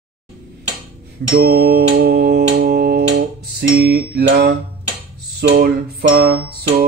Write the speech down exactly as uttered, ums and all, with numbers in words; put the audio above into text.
Do, si, la, sol, fa, sol.